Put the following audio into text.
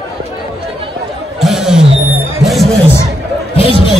Boys, boys, boys, boys.